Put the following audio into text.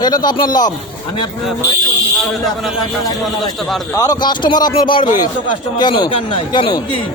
এটা তো আপনার লাভ। আমি আপনার অনুরোধ করছি, পারলে আপনারা রাখবেন, রাখবেন, না রাখবেন। আরো কাস্টমার আপনার বাড়বে। এত কাস্টমার কেন? দরকার নাই। কেন? কি?